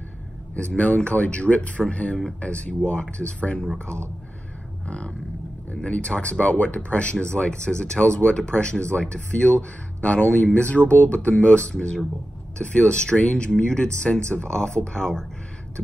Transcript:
His melancholy dripped from him as he walked, his friend recalled. And then he talks about what depression is like. It says it tells what depression is like, to feel not only miserable, but the most miserable, to feel a strange, muted sense of awful power, to